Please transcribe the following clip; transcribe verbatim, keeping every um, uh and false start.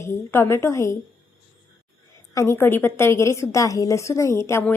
आहे, टोमॅटो आहे आणि कढीपत्ता वगैरे सुद्धा आहे, लसूण आहे. त्यामुळे.